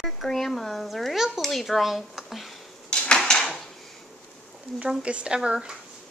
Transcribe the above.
Your grandma's really drunk. The drunkest ever.